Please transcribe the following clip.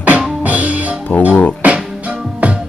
Paul Rook.